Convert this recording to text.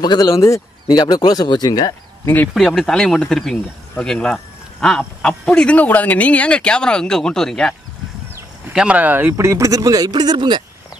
பக்கத்தில் வந்து நீங்கள் அப்படியே க்ளோஸ்அப் வச்சுங்க. நீங்கள் இப்படி அப்படியே தலையை மட்டும் திருப்பிங்க, ஓகேங்களா? அப்படி இதுங்க கூடாதுங்க. நீங்கள் ஏங்க கேமரா இங்கே கொண்டு வரீங்க? கேமரா இப்படி இப்படி திருப்புங்க, இப்படி திருப்புங்க.